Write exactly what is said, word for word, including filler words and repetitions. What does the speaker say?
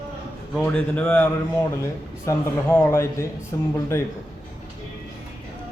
റോഡിയത്തിന്റെ വേറൊരു model, central ഹോളായിട്ട് simple type.